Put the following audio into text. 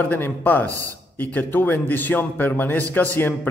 Guarden en paz y que tu bendición permanezca siempre.